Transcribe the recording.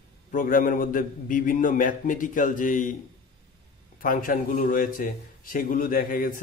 প্রোগ্রামের মধ্যে বিভিন্ন ম্যাথমেটিক্যাল যেই ফাংশনগুলো রয়েছে সেগুলো দেখা গেছে।